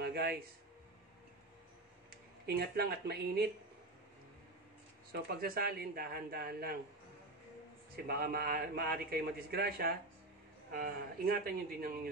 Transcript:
Guys. Ingat lang at mainit. So pagsasalin, dahan-dahan lang. Kasi baka maaari kayo madisgrasya. Ingatan nyo din ang inyong